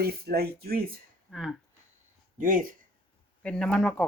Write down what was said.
It's like juice. อ่า Juice. เป็นน้ำมันมะกอก